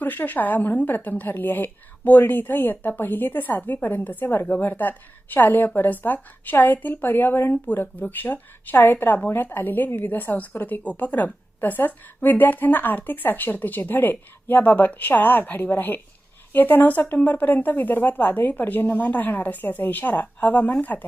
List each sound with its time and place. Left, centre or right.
0.0 s a woman's voice: left